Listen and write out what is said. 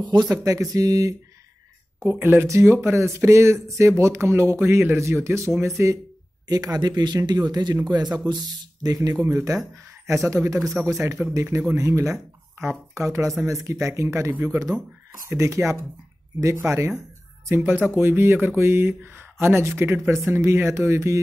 हो सकता है किसी को एलर्जी हो, पर स्प्रे से बहुत कम लोगों को ही एलर्जी होती है। 100 में से एक आधे पेशेंट ही होते हैं जिनको ऐसा कुछ देखने को मिलता है। ऐसा तो अभी तक इसका कोई साइड इफेक्ट देखने को नहीं मिला है। आपका थोड़ा सा मैं इसकी पैकिंग का रिव्यू कर दूँ। ये देखिए, आप देख पा रहे हैं, सिंपल सा, कोई भी अगर कोई अनएजुकेटेड पर्सन भी है तो ये भी।